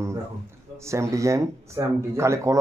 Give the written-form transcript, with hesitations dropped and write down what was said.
ଦେଖୁନ୍। Same design. Same design. ଖାଲି colour.